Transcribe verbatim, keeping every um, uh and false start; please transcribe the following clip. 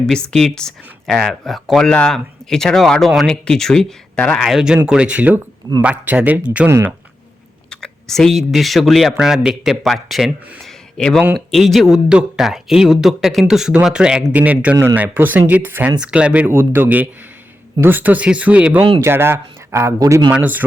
Biscuits, কলা, এছাড়াও আরও অনেক কিছুই তারা আয়োজন করেছিল বাচ্চাদের জন্য। সেই দৃশ্যগুলি আপনারা দেখতে পাচ্ছেন। এবং এই যে উদ্যোগটা, এই উদ্যোগটা কিন্তু শুধুমাত্র একদিনের জন্য নয়। প্রসেনজিৎ ফ্যান্স ক্লাবের উদ্যোগে দুস্থ শিশু এবং যারা গরিব মানুষ।